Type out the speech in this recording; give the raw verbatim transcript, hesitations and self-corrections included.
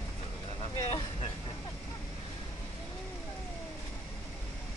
Look at that. Yeah.